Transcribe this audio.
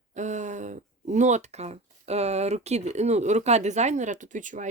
Нотка руки, ну, рука дизайнера тут відчувається.